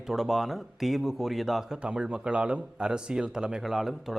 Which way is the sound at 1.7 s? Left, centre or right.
Right.